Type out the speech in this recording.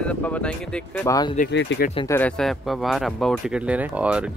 अब्बा बताएंगे देखकर। बाहर से देख लीजिए टिकट सेंटर ऐसा है आपका, बाहर अब्बा वो टिकट ले रहे हैं। और